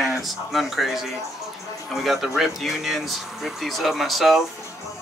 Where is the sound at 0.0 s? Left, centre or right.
Centre.